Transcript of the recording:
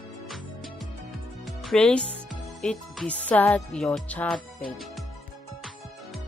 Place it beside your child's bed.